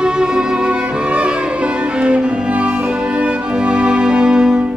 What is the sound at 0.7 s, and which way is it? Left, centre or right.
Music, right.